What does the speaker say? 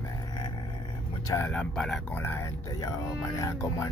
Mucha lámpara con la gente, yo maneja como.